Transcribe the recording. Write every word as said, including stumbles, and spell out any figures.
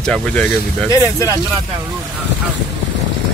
Abuja again be that. Tell them say na Jonathan Road house.